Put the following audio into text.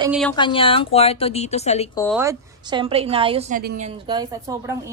Inyo yung kanyang kwarto dito sa likod. Siyempre, inayos niya din yan, guys. At sobrang